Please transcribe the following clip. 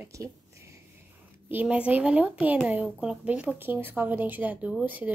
Aqui. Mas aí valeu a pena, eu coloco bem pouquinho, escova o dente da Dulce, do